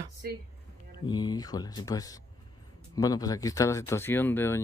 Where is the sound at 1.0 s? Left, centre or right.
Centre.